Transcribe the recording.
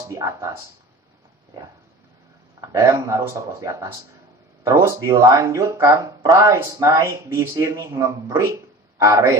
Di atas. Ya. Ada yang menaruh stop loss di atas. Terus dilanjutkan price naik di sini nge-break area.